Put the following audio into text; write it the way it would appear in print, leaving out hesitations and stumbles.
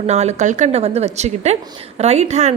4 கல்கண்டை வந்து வச்சுக்கிட்டு right hand.